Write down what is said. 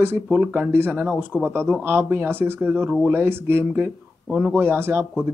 इसकी full condition है ना उसको बता दूं, आप भी यहाँ से इसके जो रूल है इस गेम के उनको यहाँ से आप खुद।